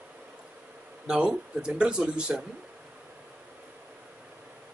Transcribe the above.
Now the general solution.